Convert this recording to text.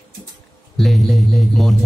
Lên, một.